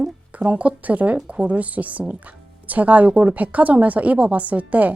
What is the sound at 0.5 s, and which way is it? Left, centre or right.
A woman's voice, right.